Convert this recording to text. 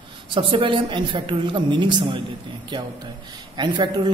सबसे पहले हम n factorial का मीनिंग समझ लेते हैं क्या होता है। N factorial.